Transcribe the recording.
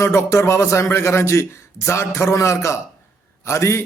Doctor Babasaheb आंबेडकरांची जात ठरवणार का? आधी.